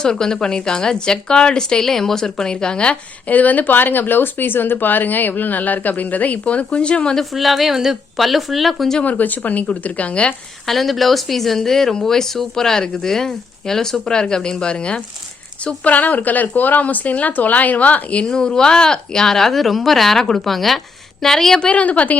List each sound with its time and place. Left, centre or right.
0.0 s a woman's voice: centre
7.2 s speech: centre
9.0 s speech: left
10.7 s speech: centre
15.6 s speech: left
18.3 s speech: centre
21.7 s a woman's voice: left